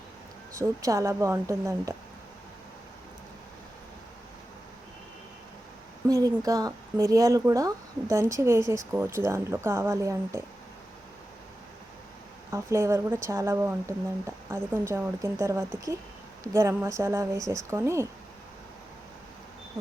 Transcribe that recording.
Soup చాలా బాగుంటుందంట. మీరు ఇంకా మిరియాలు కూడా దంచి వేసేసుకోవచ్చు దాంట్లో కావాలి అంటే. ఆ ఫ్లేవర్ కూడా చాలా బాగుంటుందంట. అది కొంచెం ఉడికిన తర్వాతకి గరం మసాలా వేసేసుకొని.